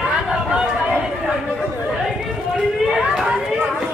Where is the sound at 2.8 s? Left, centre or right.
Centre.